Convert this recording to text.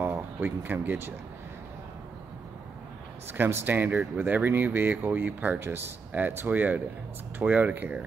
We can come get you. It's come standard with every new vehicle you purchase at Toyota. It's ToyotaCare.